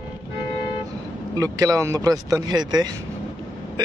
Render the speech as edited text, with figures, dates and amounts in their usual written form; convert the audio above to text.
Look ఇలా ఉంది ప్రస్తుతానికి అయితే.